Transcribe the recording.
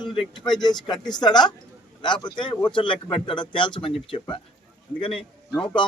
Rectify చేసి కట్టిస్తాడా లేకపోతే ఊచలు లెక్క పెడతాడా తేల్చమని చెప్పి చెప్పా. అందుకని నో.